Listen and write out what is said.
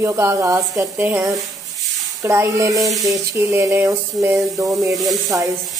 Video का आगाज़ करते हैं। कढ़ाई ले लें, देचकी ले लें, उसमें 2 मीडियम साइज़।